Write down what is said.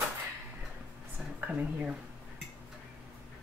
So come in here.